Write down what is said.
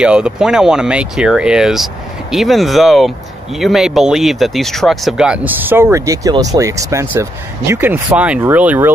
The point I want to make here is, even though you may believe that these trucks have gotten so ridiculously expensive, you can find really, really